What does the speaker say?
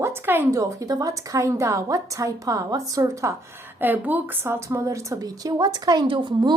What kind of ya da what kinda, what type'a, what sort'a. Bu kısaltmaları tabii ki. What kind of